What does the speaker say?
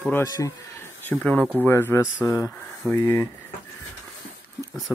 Iepurașii și împreună cu voi aș vrea să